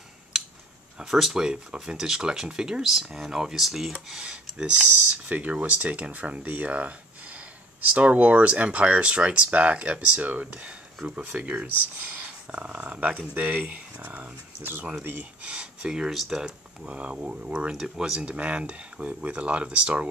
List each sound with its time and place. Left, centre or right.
0.9 s speech: centre
5.3 s speech: right
15.4 s speech: centre
16.1 s speech: centre
16.8 s speech: right
17.7 s speech: centre
18.2 s speech: right